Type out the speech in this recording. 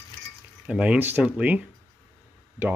And they instantly die.